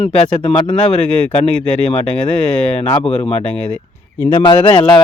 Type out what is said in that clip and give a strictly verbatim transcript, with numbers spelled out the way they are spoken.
பேசுறது மட்டும்தான் இவருக்கு கண்ணுக்கு தெரிய மாட்டேங்குது, ஞாபகம் இருக்க மாட்டேங்குது. இந்த மாதிரி தான் எல்லா.